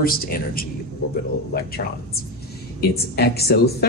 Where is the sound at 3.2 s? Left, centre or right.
Left.